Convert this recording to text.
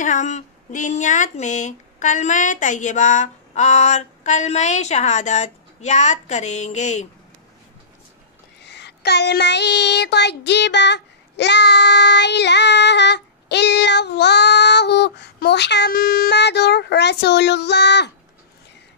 हम दीनियात में कलमा तय्यबा और कलमा शहादत याद करेंगे। कलमा तय्यबा ला इलाहा इल्लल्लाहु मुहम्मदुर रसूलुल्लाह।